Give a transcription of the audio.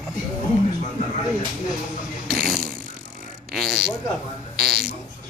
Tiburones, mantarrayas, tenemos también un catamarán, el cual vamos a